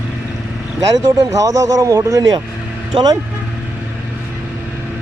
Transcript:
গাড়িতে ওঠেন, খাওয়া দাওয়া করো হোটেলে নিয়ে চলেন।